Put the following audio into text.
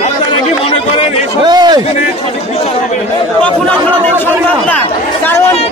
আপনারা কি মনে করেন এই সঠিক বিচার হবে? কখনো কোনোদিন সম্ভব না, কারণ।